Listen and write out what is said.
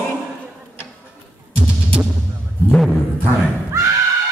New York Times.